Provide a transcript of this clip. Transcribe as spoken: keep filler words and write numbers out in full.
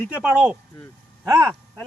দিতে পারো, হ্যাঁ। তাহলে।